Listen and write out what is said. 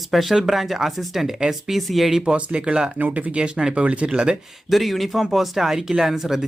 Special branch assistant SPCID പോസ്റ്റിലേക്കുള്ള നോട്ടിഫിക്കേഷനാണ് ഇപ്പോൾ വിളിച്ചിട്ടുള്ളത്. ഇതൊരു uniform post ആയിരിക്കില്ല എന്ന്.